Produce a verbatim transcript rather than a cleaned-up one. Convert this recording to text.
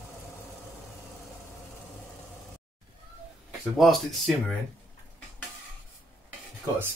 So whilst it's simmering, I've got a